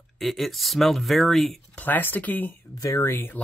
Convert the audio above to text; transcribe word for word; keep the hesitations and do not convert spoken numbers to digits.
It, it smelled very plasticky, very